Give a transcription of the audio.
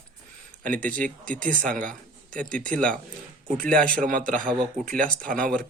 आणि त्याची एक तिथी सांगा. त्या तिथीला कुठल्या आश्रमात राहावं, कुठल्या स्थानावरती.